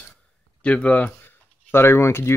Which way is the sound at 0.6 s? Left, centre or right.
Centre.